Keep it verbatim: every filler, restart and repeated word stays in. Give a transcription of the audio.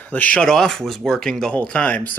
The shut off was working the whole time. So.